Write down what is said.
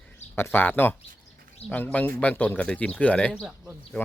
ฝาดๆเนาะ บางต้นก็ได้จิ้มเกลือเด้ เผือกหล่น